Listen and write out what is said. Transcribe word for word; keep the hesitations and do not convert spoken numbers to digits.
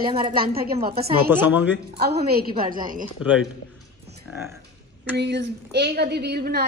पहले हमारा प्लान था कि हम वापस आएंगे, वापस आवांगे। अब हम एक ही बार जाएंगे। राइट। रील्स, एक आधी रील बना।